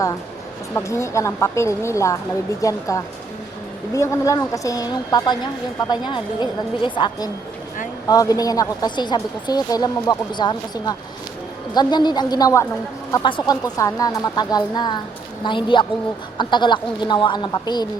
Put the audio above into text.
Tapos maghingi ka ng papel nila, nabibigyan ka. Bibigyan ka nila nun kasi yung papa niya, nagbigay sa akin. Ay. Oh, binigyan ako kasi sabi ko, "Sir, kailan mo ba ako bisahan?" Kasi nga, ganyan din ang ginawa nung papasukan ko sana na matagal na, na hindi ako, ang tagal akong ginawaan ng papel.